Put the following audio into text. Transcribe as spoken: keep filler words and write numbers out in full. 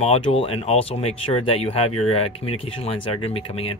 Module, and also make sure that you have your uh, communication lines that are gonna be coming in.